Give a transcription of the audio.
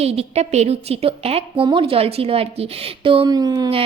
এই দিকটা পেরুচ্ছি। তো এক কোমর জল ছিল আর কি। তো।